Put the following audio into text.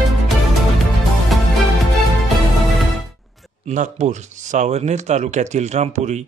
नागपूर सावनेर तालुक्यातील रामपुरी.